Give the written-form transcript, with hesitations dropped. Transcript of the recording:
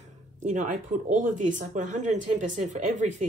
You know, I put all of this, I put 110% for everything.